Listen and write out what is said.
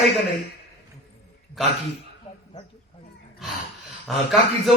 आहे का नाही? काकी, हा, काकी.